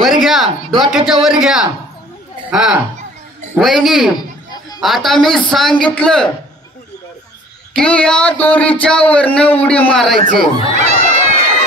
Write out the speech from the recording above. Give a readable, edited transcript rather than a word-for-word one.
वर घ्या, डोक्याच्या वर घ्या. हा वहिनी, आता मी सांगितलं की या दोरीच्या वरनं उडी मारायची.